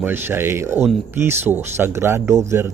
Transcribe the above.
Siya ay un piso sagrado.